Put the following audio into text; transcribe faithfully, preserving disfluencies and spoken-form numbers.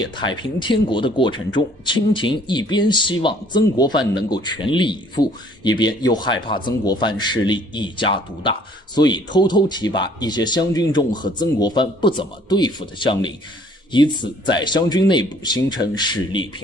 太平天国的过程中，清廷一边希望曾国藩能够全力以赴，一边又害怕曾国藩势力一家独大，所以偷偷提拔一些湘军中和曾国藩不怎么对付的将领，以此在湘军内部形成势力平。